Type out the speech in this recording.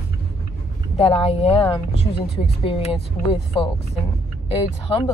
That I am choosing to experience with folks. And it's humbling.